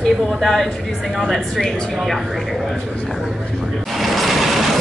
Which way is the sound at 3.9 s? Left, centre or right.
Centre.